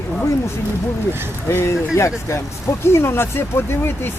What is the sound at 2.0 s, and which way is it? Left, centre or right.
Speech, left.